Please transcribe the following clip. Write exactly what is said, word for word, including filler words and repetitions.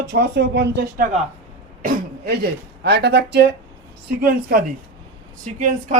ছশো পঞ্চাশ টাকা। এই যে আর একটা থাকছে সিকোয়েন্স খাদি, সিকোয়েন্স।